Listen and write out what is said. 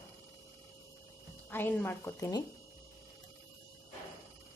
ಐನ್ ಮಾಡ್ಕೋತೀನಿ.